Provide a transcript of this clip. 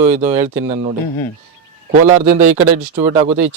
ಇದು ಹೇಳ್ತೀನಿ ನಾನು ನೋಡಿ. ಕೋಲಾರದಿಂದ ಈ ಕಡೆ ಡಿಸ್ಟ್ರಿಬ್ಯೂಟ್ ಆಗುತ್ತೆ.